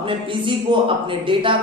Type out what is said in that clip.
अपने पीसी को, अपने डेटा।